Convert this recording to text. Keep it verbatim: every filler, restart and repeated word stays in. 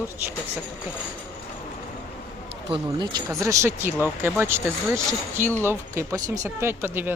Помідорчики, все таке. Полуничка з Решетіловки, бачите, з Решетіловки по сімдесят п'ять, по дев'яносто.